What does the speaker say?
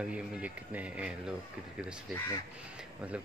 अभी मुझे कितने लोग किधर किधर से देख रहे हैं, मतलब।